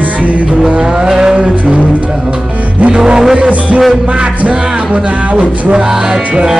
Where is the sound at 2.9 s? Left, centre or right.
Right.